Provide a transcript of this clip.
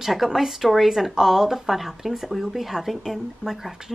Check out my stories and all the fun happenings that we will be having in my craft.